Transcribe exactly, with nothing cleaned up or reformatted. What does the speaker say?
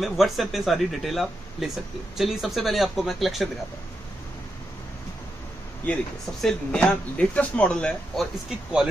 WhatsApp पे सारी detail आप ले सकते हो। चलिए सबसे पहले आपको मैं कलेक्शन दिखाता हूँ। ये देखिए, सबसे नया लेटेस्ट मॉडल है और इसकी क्वालिटी।